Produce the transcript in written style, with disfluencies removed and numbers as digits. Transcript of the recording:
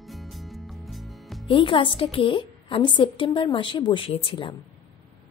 এই গাছটাকে আমি সেপ্টেম্বর মাসে বসিয়েছিলাম।